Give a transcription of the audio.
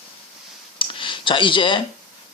자, 이제.